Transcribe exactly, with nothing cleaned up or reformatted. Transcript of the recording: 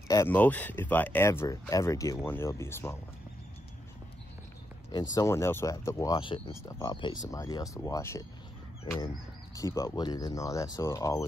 At most, if I ever, ever get one, it'll be a small one. And someone else will have to wash it and stuff. I'll pay somebody else to wash it and keep up with it and all that. So it'll always